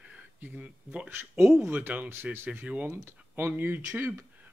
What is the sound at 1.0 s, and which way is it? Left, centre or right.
Speech, right.